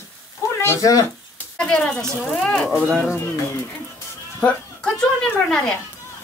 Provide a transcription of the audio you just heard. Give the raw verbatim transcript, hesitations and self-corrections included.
कुनै बेरा जसो। अब दार। खचुन रोनारे।